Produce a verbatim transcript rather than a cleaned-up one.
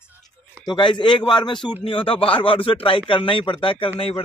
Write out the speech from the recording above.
तो गाइज एक बार में सूट नहीं होता, बार बार उसे ट्राई करना ही पड़ता है, करना ही पड़ता है।